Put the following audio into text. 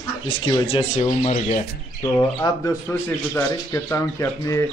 इसकी वजह से वो मर गया। तो आप दोस्तों से गुजारिश करता हूँ कि अपने।